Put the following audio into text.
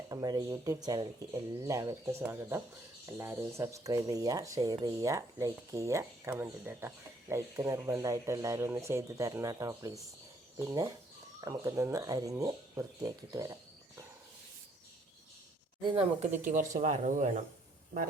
അമ്മയുടെ യൂട്യൂബ് ചാനലിലേക്ക് എല്ലാവർക്കും സ്വാഗതം. എല്ലാവരും സബ്സ്ക്രൈബ് ചെയ്യുക, ഷെയർ ചെയ്യുക, ലൈക്ക് ചെയ്യുക, കമൻറ്റ് ഇടുക കേട്ടോ. ലൈക്ക് നിർബന്ധമായിട്ട് എല്ലാവരും ഒന്ന് ചെയ്ത് തരണം കേട്ടോ, പ്ലീസ്. പിന്നെ നമുക്കിതൊന്ന് അരിഞ്ഞ് വൃത്തിയാക്കിയിട്ട് വരാം. ഇത് നമുക്കിതൊക്കെ കുറച്ച് വറവ് വേണം.